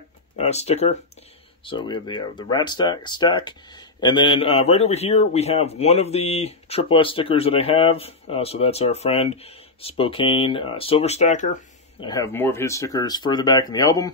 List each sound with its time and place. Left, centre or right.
0.4 s speech: left
12.1 s speech: centre